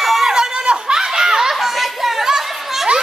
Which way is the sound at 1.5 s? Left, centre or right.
Centre.